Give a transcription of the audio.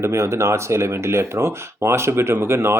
ரெண்டுமே வந்து நார்த் சைடில் வெண்டிலேட்டரும், மாஸ்டர் பெட்ரூமுக்கு நார்த்.